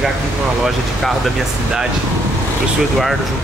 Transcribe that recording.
Aqui numa loja de carro da minha cidade. Trouxe o Eduardo junto.